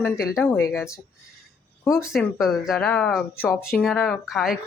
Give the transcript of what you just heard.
তেলটা হয়ে গেছে। খুব সিম্পল, যারা চপ সিঙ্গারা খায়।